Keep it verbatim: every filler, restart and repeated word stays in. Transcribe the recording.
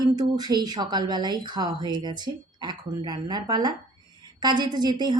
কিন্তু সেই সকালবেলাই খাওয়া হয়ে গেছে, এখন রান্নার পালা। কাজে তো যেতেই।